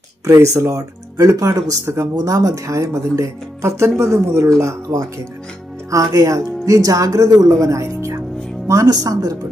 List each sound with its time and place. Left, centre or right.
0.3 s speech: right